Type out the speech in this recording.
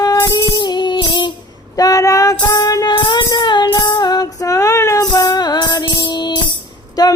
ભારી, તારા કાનાના લક્ષણ ભારી.